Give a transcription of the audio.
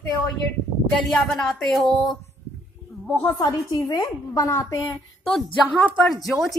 हो, ये डलिया बनाते हो, बहुत सारी चीजें बनाते हैं। तो जहां पर जो चीज।